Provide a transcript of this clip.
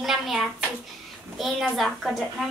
Nem játszik. Én az akkor nem.